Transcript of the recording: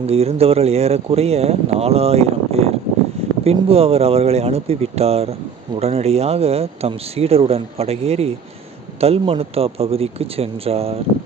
அங்கு இருந்தவர்கள் ஏறக்குறைய 4000 பேர். பின்பு அவர் அவர்களை அனுப்பிவிட்டார். உடனடியாக தம் சீடருடன் படகேறி தல்மனுத்தா பகுதிக்குச் சென்றார்.